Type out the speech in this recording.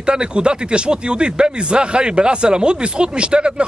הייתה נקודת התיישבות יהודית במזרח העיר, בראס אל עמוד, בזכות משטרת.